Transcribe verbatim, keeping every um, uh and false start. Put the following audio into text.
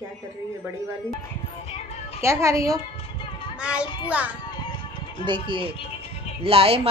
क्या कर रही है बड़ी वाली? क्या खा रही हो? मालपुआ। देखिए लाए।